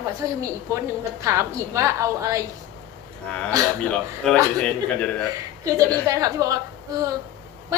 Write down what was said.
ว่าชอบยังมีอีกโพสต์หนึ่งมาถามอีกว่าเอาอะไร เหรอมีเหรอเออเราเห็นเหมือนกันเดี๋ยวเดี๋ยว คือจะมีแฟนคลับที่บอกว่า เออ